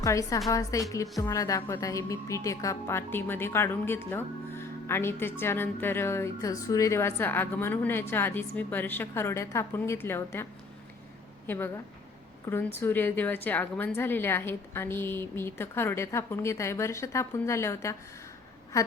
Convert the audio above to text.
सकाळी 6 वाजता ही क्लिप तुम्हाला दाखवत आहे. मी पीठ एका पाटीमध्ये काढून घेतलं आणि त्याच्यानंतर इथं सूर्यदेवाचं आगमन होण्याच्या आधीच मी बऱ्याचशा खारोड्या थापून घेतल्या होत्या. हे बघा, इकडून सूर्यदेवाचे आगमन झालेले आहेत आणि मी इथं खारोड्या थापून घेत आहे. बऱ्याचशा थापून झाल्या होत्या.